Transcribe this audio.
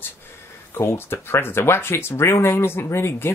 Called the Predator. Well, actually, its real name isn't really given.